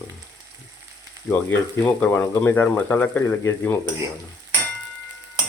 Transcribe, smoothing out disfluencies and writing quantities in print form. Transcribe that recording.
જો ગેસ ધીમો કરવાનો, ગમે ત્યારે મસાલા કરી એટલે ગેસ ધીમો કરી દેવાનો.